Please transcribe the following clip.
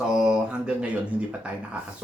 So hanggang ngayon, hindi pa tayo nakakasunod.